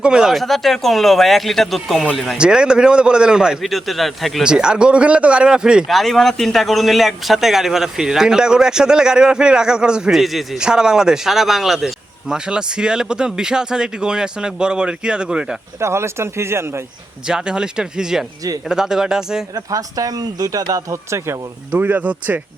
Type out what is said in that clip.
কমে যাবে। 10,000 টাকা কমলো ভাই, 1 লিটার দুধ কম হলে ভাই। জি, এটা কিন্তু ভিডিওর মধ্যে বলে দিলেন ভাই। ভিডিওতে থাকলো। জি, আর গরু কিনলে তো গাড়ি ভাড়া ফ্রি। গাড়ি ভাড়া তিনটা গরু নিলে একসাথে গাড়ি ভাড়া ফ্রি। তিনটা গরু একসাথে নিলে গাড়ি ভাড়া ফ্রি, রাখাল খরচ ফ্রি। জি। সারা বাংলাদেশ। সারা বাংলাদেশ। মাশাআল্লাহ, সিরিয়ালে প্রথমে বিশাল সাইজ একটি গরু নিয়ে আসছে, অনেক বড় বড়। কি জাতের গরু এটা? এটা হলস্টাইন ফ্রিজিয়ান ভাই। জাতে হলস্টাইন ফ্রিজিয়ান। জি। এটা দাঁতে কয়টা আছে? এটা ফার্স্ট টাইম দুইটা দাঁত হচ্ছে কেবল। দুই দাঁত হচ্ছে।